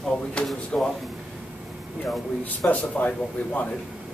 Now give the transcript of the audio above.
All we did was go out and, you know, we specified what we wanted.